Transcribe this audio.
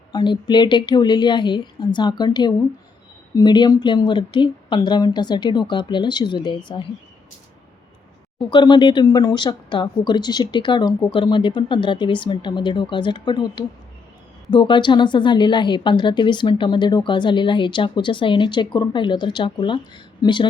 आणि प्लेट एक ठेवलेली आहे आणि झाकण ठेवून मीडियम फ्लेमवरती 15 मिनिटांसाठी ढोकळा आपल्याला शिजू द्यायचा आहे. कुकरमध्ये तुम्ही बनवू शकता. कुकरची शिट्टी काढून कुकरमध्ये पण 15 ते 20 मिनिटांमध्ये ढोकळा झटपट होतो. ढोकळा छान असा झालेला आहे. 15 ते 20 मिनिटांमध्ये ढोकळा झालेला आहे. चाकूच्या साहाय्याने चेक करून पाहिलं तर चाकूला मिश्रण.